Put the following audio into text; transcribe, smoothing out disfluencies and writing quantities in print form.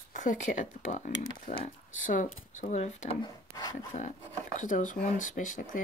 Click it at the bottom like that. So what I've done like that, because there was one space like there.